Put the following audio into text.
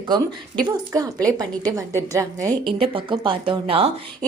டிவோர்ஸ்க்கு apply பண்ணிட்டு வந்துடுறாங்க. இந்த பக்கம் பார்த்தோன்னா.